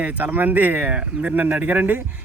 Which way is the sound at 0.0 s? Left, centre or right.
Right.